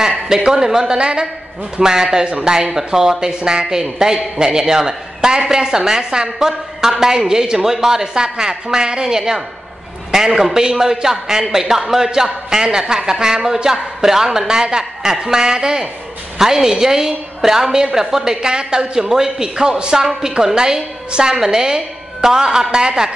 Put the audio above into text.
តេគុណនិមន្តណាណា អាត្មាទៅសំដែងពធទេសនាគេបន្តិចអ្នកញាតិញោម។ តែព្រះសម្មាសម្ពុទ្ធអត់ដែលនិយាយជាមួយបរិស័ទថាអាត្មាទេញាតិញោម។ អានគម្ពីរមើលចោះ អានបិដកមើលចោះ អានអដ្ឋកថាមើលចោះ ព្រះអង្គមិនដែលថាអាត្មាទេ។ ហើយនិយាយព្រះអង្គមានព្រះពុទ្ធដីកាទៅជាមួយភិក្ខុសង្ឃ ភិក្ខុនី សាមណេរ ក៏អត់ដែលថា។